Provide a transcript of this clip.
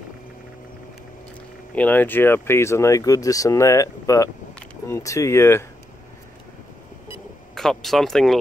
You know, GRPs are no good, this and that, but until you cop something